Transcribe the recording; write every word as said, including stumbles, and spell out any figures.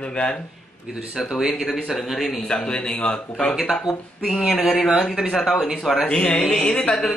Kan. Begitu disatuin kita bisa dengerin nih. Satuin nih, wah, kuping. Kalau kita kupingnya dengerin banget, kita bisa tahu ini suara sini. Iya, ini ini sini. Tyler.